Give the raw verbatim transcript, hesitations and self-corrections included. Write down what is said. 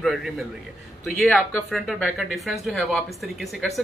Embroidery मिल रही है। तो ये आपका फ्रंट और बैक का डिफरेंस जो है वो आप इस तरीके से कर सकते।